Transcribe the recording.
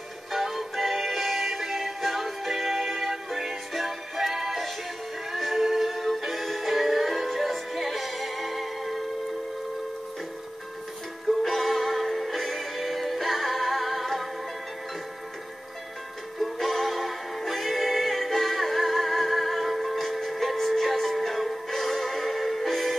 Oh, baby, those memories come crashing through, and I just can't go on without, go on without. It's just no good.